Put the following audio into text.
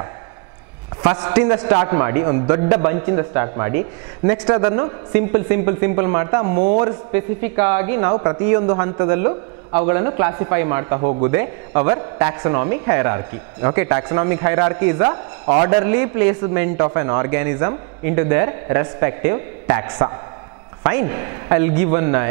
ಫಸ್ಟಿಂದ start ಮಾಡಿ, ಒಂದು ದೊಡ್ಡ ಬಂಚಿಂದ ಸ್ಟಾರ್ಟ್ ಮಾಡಿ, ನೆಕ್ಸ್ಟ್ ಅದನ್ನು simple simple simple ಮಾಡ್ತಾ ಮೋರ್ ಸ್ಪೆಸಿಫಿಕ್ ಆಗಿ ನಾವು ಪ್ರತಿಯೊಂದು ಹಂತದಲ್ಲೂ ಅವುಗಳನ್ನು ಕ್ಲಾಸಿಫೈ ಮಾಡ್ತಾ ಹೋಗುವುದೇ our taxonomic hierarchy. Okay, taxonomic hierarchy is a orderly placement of an organism into their respective taxa. Fine, I will give one.